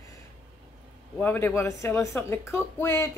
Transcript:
Why would they want to sell us something to cook with?